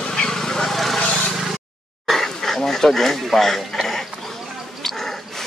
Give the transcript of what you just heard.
Mà cho dùng bài.